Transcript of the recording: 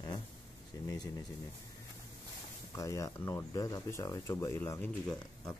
Ya, sini sini sini. Kayak noda, tapi saya coba ilangin juga.